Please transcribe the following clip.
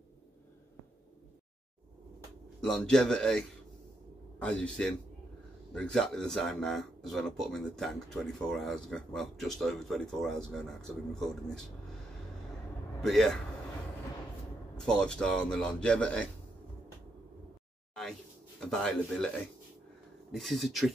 Longevity, as you've seen, they're exactly the same now as when I put them in the tank 24 hours ago. Well, just over 24 hours ago now, because I've been recording this. But yeah, 5 star on the longevity. Availability. This is a tricky